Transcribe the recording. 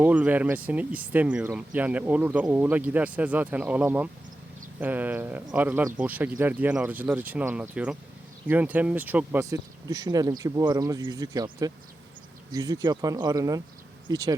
Oğul vermesini istemiyorum. Yani olur da oğula giderse zaten alamam. Arılar boşa gider diyen arıcılar için anlatıyorum. Yöntemimiz çok basit. Düşünelim ki bu arımız yüzük yaptı. Yüzük yapan arının içerisinde